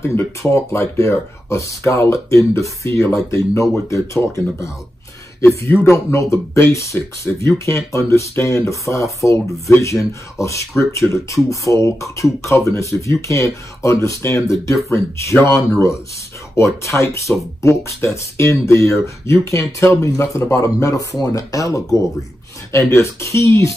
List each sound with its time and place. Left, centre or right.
0.0 s speech: left